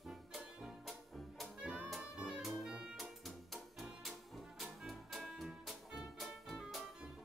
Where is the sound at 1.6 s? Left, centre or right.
Centre.